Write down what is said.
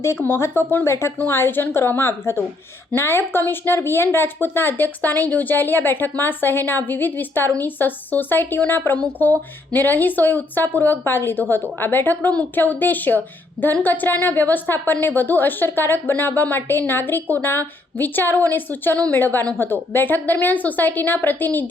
એક મહત્વપૂર્ણ બેઠકનું આયોજન કરવામાં આવ્યું હતું. નાયબ કમિશનર વીએન રાજપૂતના અધ્યક્ષસ્થાને યોજાયેલી આ બેઠકમાં શહેરના વિવિધ વિસ્તારોની સોસાયટીઓના પ્રમુખો અને રહીશોએ ઉત્સાહપૂર્વક ભાગ લીધો હતો. આ બેઠકનો મુખ્ય ઉદ્દેશ્ય ઘનકચરાના વ્યવસ્થાપનને વધુ અસરકારક બનાવવા માટે નાગરિકોના વિચારો અને સૂચનો મેળવવાનો હતો. બેઠક દરમિયાન સોસાયટીના પ્રતિનિધિ.